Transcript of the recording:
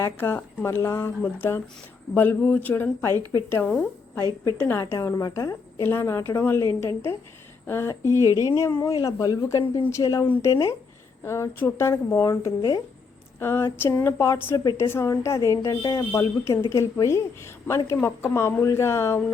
లేక మరలా ముద్ద బల్బు చూడండి పైకి పెట్టాము, పైకి పెట్టి నాటామన్నమాట. ఇలా నాటడం వల్ల ఏంటంటే ఈ ఎడీనియము ఇలా బల్బు కనిపించేలా ఉంటేనే చూడటానికి బాగుంటుంది. చిన్న పాట్స్లో పెట్టేసామంటే అదేంటంటే బల్బు కిందకి వెళ్ళిపోయి మనకి మొక్క మామూలుగా ఉన్న.